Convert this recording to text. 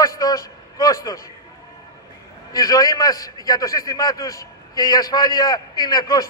Κόστος, κόστος. Η ζωή μας για το σύστημά τους και η ασφάλεια είναι κόστος.